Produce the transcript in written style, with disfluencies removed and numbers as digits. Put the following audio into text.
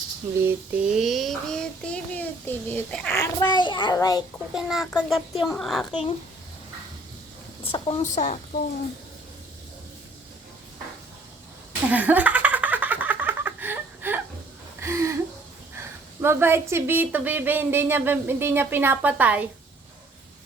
Beauty, beauty, beauty, beauty. Aray, aray ko, kinakagat yung aking sakong-sakong. Mabait si Vito, baby. Hindi niya pinapatay.